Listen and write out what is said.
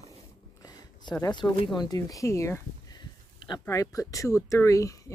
So that's what we're going to do here. I probably put 2 or 3.